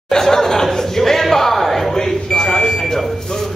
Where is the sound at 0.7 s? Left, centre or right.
Centre.